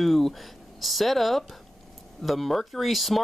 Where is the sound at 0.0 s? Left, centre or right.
Centre.